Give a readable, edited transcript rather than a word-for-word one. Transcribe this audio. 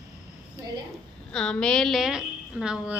ಆಮೇಲೆ ನಾವು.